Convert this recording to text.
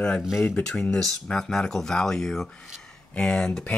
That I've made between this mathematical value and the